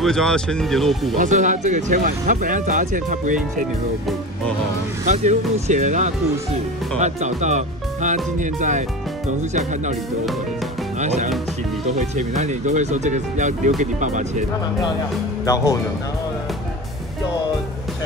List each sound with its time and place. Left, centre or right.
0.0 s speech: centre
1.1 s speech: right
5.0 s speech: centre
11.0 s speech: centre
15.4 s speech: centre